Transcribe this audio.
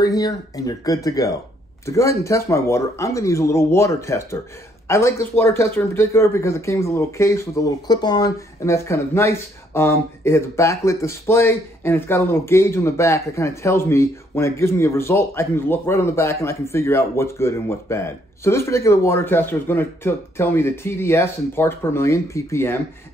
In here and you're good to go. To go ahead and test my water, I'm going to use a little water tester. I like this water tester in particular because it came with a little case with a little clip on, and that's kind of nice. It has a backlit display, and it's got a little gauge on the back that kind of tells me when it gives me a result, I can just look right on the back and I can figure out what's good and what's bad. So this particular water tester is going to tell me the TDS in parts per million, ppm,